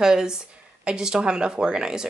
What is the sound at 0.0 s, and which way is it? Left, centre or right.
Speech, centre.